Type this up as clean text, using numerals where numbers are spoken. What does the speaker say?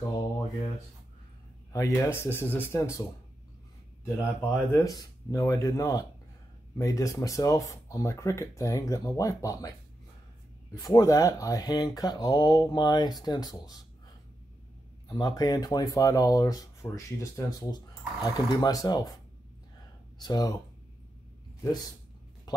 All, I guess. Yes, this is a stencil. Did I buy this? No, I did not. Made this myself on my Cricut thing that my wife bought me. Before that, I hand cut all my stencils. I'm not paying $25 for a sheet of stencils I can do myself. So this